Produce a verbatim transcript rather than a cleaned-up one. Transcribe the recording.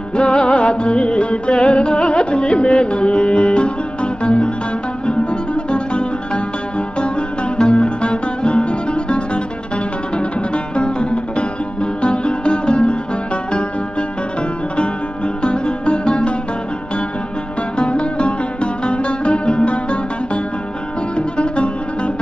Να την περνά θλιμμένη.